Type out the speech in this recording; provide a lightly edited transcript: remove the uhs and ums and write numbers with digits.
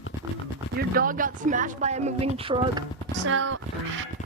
Your dog got smashed by a moving truck. So.